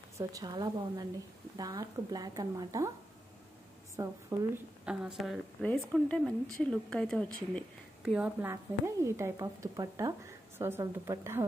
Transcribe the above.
So చాలా బాగుందండి, dark black అనమాట. సో ఫుల్ అసలు వేసుకుంటే మంచి లుక్ అయితే వచ్చింది. ప్యూర్ బ్లాక్ మీద ఈ type of dupatta. So అసలు దుపట్టా.